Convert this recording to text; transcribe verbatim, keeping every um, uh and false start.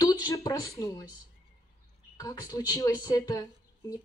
Тут же проснулась. Как случилось это, не